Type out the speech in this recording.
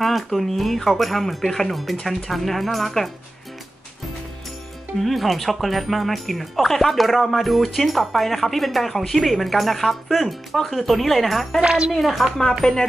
ากตัวนี้เขาก็ทำเหมือนเป็นขนมเป็นชั้นๆนะฮะน่ารักอ่ะ หอมช็อกโกแลตมากน่ากินอ่ะโอเคครับเดี๋ยวเรามาดูชิ้นต่อไปนะครับที่เป็นแบรนด์ของชิบิเหมือนกันนะครับซึ่งก็คือตัวนี้เลยนะฮะด้านนี้นะครับมาเป็นใน